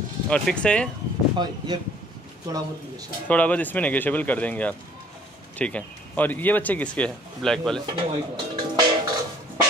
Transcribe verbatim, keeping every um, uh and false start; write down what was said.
और फिक्स है ये? हाँ, ये थोड़ा बहुत थोड़ा बहुत इसमें नेगोशिएबल कर देंगे आप, ठीक है। और ये बच्चे किसके हैं, ब्लैक वाले? ये वाइट वाले।